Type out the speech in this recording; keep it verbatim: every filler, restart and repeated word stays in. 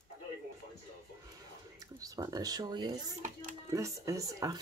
I don't even want to find love. I just want to show you. This is after.